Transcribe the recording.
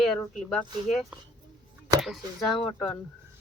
બે રોટલી બાકી છે, પછી જાવટવાનું.